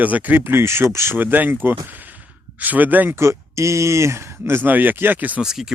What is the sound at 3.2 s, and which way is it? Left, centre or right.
Speech, right.